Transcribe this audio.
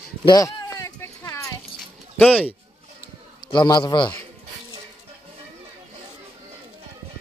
De. Kơi. Lama ta.